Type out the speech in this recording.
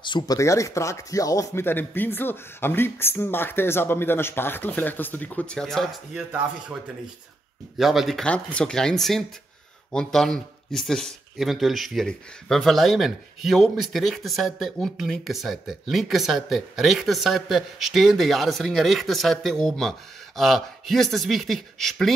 Super, der Erich tragt hier auf mit einem Pinsel. Am liebsten macht er es aber mit einer Spachtel. Vielleicht, dass du die kurz herzeigst. Ja, hier darf ich heute nicht. Ja, weil die Kanten so klein sind und dann ist es eventuell schwierig. Beim Verleimen, hier oben ist die rechte Seite, unten linke Seite. Linke Seite, rechte Seite, stehende Jahresringe, rechte Seite oben. Hier ist es wichtig, Splint.